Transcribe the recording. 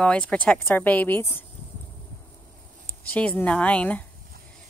Always protects our babies. She's 9.